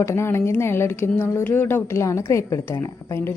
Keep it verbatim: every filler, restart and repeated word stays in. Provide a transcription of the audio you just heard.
Cotton ആണെങ്കിൽ നേളടിക്കും എന്നുള്ളൊരു ഡൗട്ടിലാണ് crepe എടുത്തതാണ്. അപ്പോൾ അതിന്റെ.